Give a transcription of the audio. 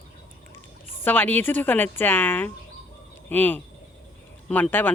สวัสดีทุกๆคนนะจ๊ะ นี่ หม่อนไต้หวัน